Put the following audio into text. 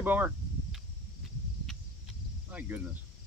Boomer. My goodness.